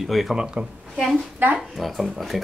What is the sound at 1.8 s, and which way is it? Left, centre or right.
Speech, centre.